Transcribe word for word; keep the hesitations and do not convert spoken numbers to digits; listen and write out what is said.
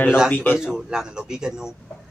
ꯂꯧꯕꯤꯒꯅꯨ꯫ ꯂꯥꯟꯅ ꯂꯧꯕꯤꯒꯅꯨ꯫